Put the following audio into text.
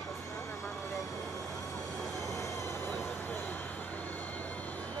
Una mano.